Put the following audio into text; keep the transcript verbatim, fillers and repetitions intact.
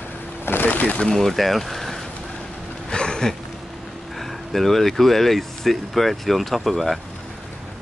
Let's get some more down. Don't know what they call it, he's sitting virtually on top of her.